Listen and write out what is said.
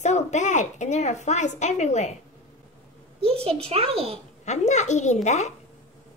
So bad, and there are flies everywhere. You should try it. I'm not eating that.